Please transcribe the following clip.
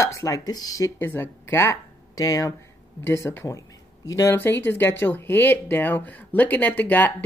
Like, this shit is a goddamn disappointment. You know what I'm saying? You just got your head down looking at the goddamn.